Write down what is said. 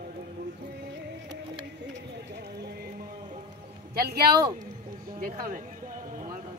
चल गया हो, देखा मैं।